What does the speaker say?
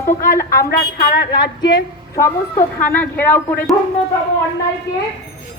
গতকাল আমরা সারা রাজ্যের সমস্ত থানা ঘেরাও করে অন্যতম অন্যায়কে।